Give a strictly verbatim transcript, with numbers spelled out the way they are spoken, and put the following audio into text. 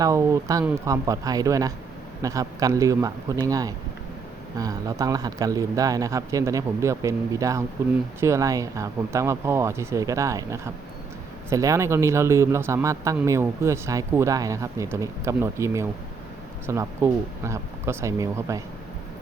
เราตั้งความปลอดภัยด้วยนะนะครับกันลืมอ่ะพูดง่ายๆอ่าเราตั้งรหัสกันลืมได้นะครับ เช่นตอนนี้ผมเลือกเป็นบิดาของคุณชื่ออะไรอ่าผมตั้งว่าพ่อเฉยๆก็ได้นะครับ เสร็จแล้วในกรณีเราลืมเราสามารถตั้งเมลเพื่อใช้กู้ได้นะครับนี่ตัวนี้กำหนดอีเมล สำหรับกู้นะครับ ก็ใส่เมลเข้าไป